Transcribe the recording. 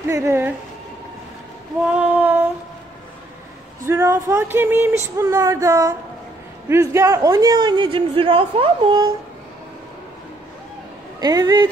Wow. Zürafa kemiğiymiş bunlar da. Rüzgar, o ne anneciğim, zürafa mı? Evet.